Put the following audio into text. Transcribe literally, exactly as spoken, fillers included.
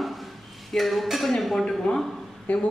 இது உப்பு கொஞ்சம் போட்டுக்குவோம்.